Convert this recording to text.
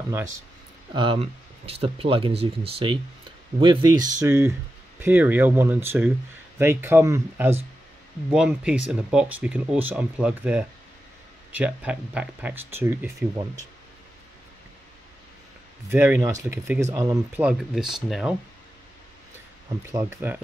Nice. Just a plug-in, as you can see. With these Superior 1 and 2, they come as one piece in the box. We can also unplug their jetpack backpacks too if you want. Very nice looking figures. I'll unplug this now. Unplug that.